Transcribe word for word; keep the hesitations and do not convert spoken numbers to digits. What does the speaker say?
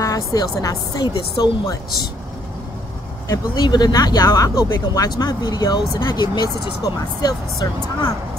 Ourselves, and I say this so much. And believe it or not, y'all, I go back and watch my videos and I get messages for myself at certain times.